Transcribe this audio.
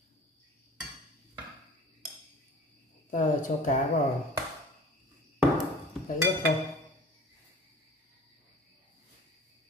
Ta cho cá vào, ta ướp thôi.